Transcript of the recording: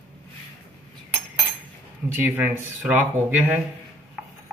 जी friends, सुराख हो गया है।